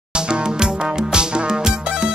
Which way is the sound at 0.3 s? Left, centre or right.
Right.